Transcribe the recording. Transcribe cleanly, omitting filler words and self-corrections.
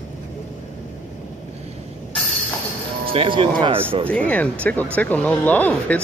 Stan's getting tired, folks. Stan, tickle, tickle, no love. Hits